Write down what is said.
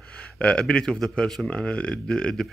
Ability of the person, and it.